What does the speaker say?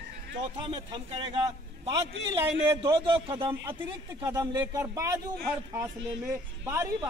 चौथा में थम करेगा। बाकी लाइनें दो दो कदम अतिरिक्त कदम लेकर बाजू भर फासले में बारी।